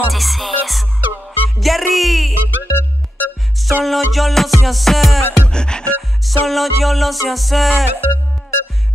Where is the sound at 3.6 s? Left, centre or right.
Centre.